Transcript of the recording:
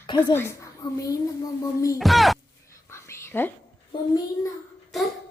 काय झालं? मम्मी ना, मम्मी. काय? मम्मी ना तर.